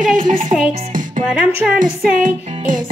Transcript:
Yesterday's mistakes. What I'm trying to say is.